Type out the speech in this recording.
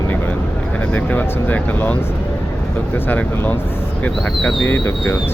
করেন। এখানে দেখতে পাচ্ছেন যে একটা লঞ্চ ঢুকতেছে আর একটা লঞ্চকে ধাক্কা দিয়েই ঢুকতে হচ্ছে।